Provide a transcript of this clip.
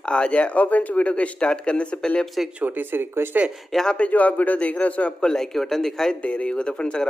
आ जाए। और friends, video को स्टार्ट करने से पहले आपसे एक छोटी सी रिक्वेस्ट है, यहाँ पे जो आप वीडियो देख रहे हो उसमें आपको लाइक के बटन दिखाई दे रही होगी। तो फ्रेंड्स, अगर